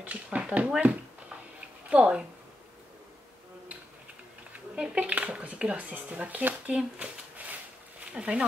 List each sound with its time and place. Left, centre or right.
0.0 s speech: right
4.7 s speech: right
7.4 s a sound: right
8.1 s speech: right